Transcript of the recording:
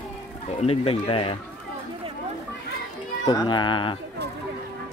Ở Ninh Bình về cùng.